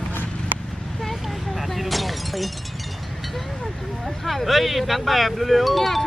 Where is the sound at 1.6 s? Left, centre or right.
Centre.